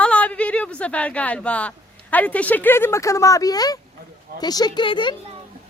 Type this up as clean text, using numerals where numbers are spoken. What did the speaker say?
Al abi veriyor bu sefer galiba. Hadi teşekkür edin bakalım abiye. Teşekkür edin.